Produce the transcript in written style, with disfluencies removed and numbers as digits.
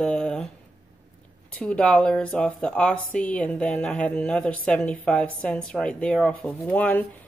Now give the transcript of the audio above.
The $2 off the Aussie, and then I had another 75 cents right there off of one.